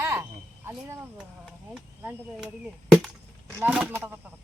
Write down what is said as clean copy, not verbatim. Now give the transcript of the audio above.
ಅಲ್ಲಿ ಗಂಟು ಹೊಡಿಲಿ. ಮಠ ಬರ್ತದ.